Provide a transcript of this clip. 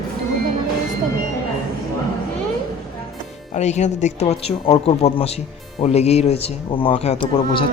আর এইখানে তো দেখতে পাচ্ছ অর্কর বদমাশি, ও লেগেই রয়েছে, ওর মাকে এত করে বোঝাচ্ছে।